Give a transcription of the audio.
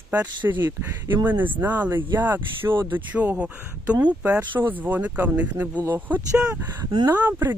Перший рік, і ми не знали, як, що, до чого. Тому першого дзвоника в них не було. Хоча нам